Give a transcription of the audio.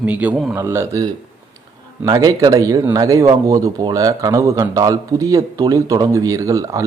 மிகவும் நல்லது. நகைக்கடையில் நகை வாங்குவது போல கனவு கண்டால் புதிய தொழில் தொடங்குவீர்கள்.